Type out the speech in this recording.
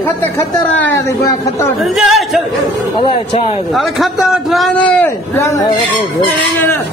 خط خط آيا اٿئي پويان خط وٺ. الائي ڇا آهي؟ هاڻي خط وٺرائي نه.